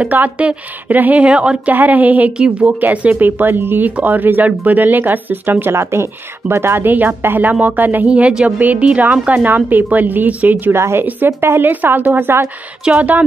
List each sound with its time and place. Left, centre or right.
0.0 s a woman's voice: centre